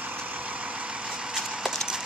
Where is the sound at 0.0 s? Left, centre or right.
Right; by 1.3 s centre.